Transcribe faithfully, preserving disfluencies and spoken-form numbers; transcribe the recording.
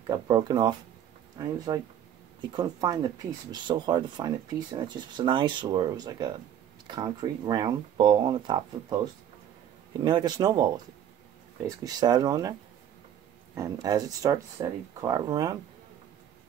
Got broken off, and he was like, he couldn't find the piece. It was so hard to find the piece, and it just was an eyesore. It was like a concrete round ball on the top of a post. He made like a snowball with it. Basically sat it on there, and as it started to set, he'd carve around.